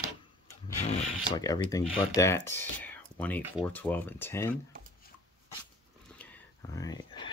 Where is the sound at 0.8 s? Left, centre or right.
Left.